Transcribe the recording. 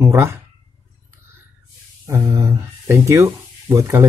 Murah. Thank you buat kalian.